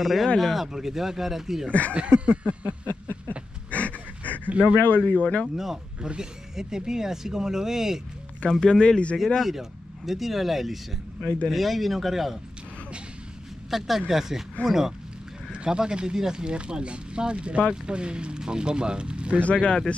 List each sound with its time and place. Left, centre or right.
0.0 s speech: centre
1.7 s speech: left
2.1 s a sound: right
3.7 s a sound: left
4.5 s a sound: right
4.9 s speech: left
5.9 s speech: right
6.5 s speech: centre
8.5 s speech: centre
9.2 s speech: centre
13.7 s speech: centre
15.5 s speech: right
19.4 s speech: left